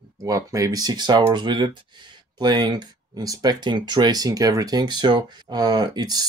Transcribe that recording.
what, maybe 6 hours with it, playing, inspecting, tracing everything. So it's